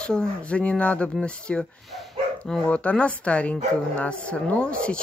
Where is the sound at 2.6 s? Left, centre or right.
Left.